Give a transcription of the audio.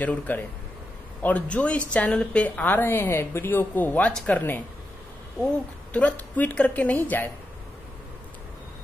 जरूर करें। और जो इस चैनल पे आ रहे हैं वीडियो को वॉच करने, वो तुरंत क्विट करके नहीं जाए।